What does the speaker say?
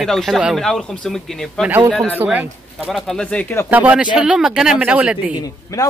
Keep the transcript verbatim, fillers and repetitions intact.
كده، والشحن من أول خمسمية جنيه. من أول خمسمية. تبارك الله زي كده. طب هنشحن لهم مجانا من أول قد إيه؟ من.